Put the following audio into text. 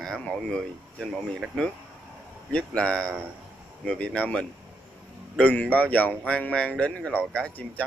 Mọi người trên mọi miền đất nước, nhất là người Việt Nam mình, đừng bao giờ hoang mang đến cái loài cá chim trắng.